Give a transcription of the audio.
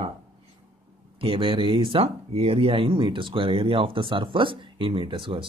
Where A is a area in meter square, area of the surface in meter square.